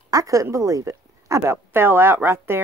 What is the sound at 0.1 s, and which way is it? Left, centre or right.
A woman's voice, right.